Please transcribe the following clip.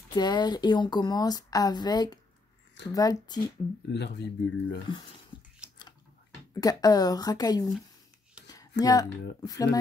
Et on commence avec Valti. Larvibule. Racaillou. Flamia.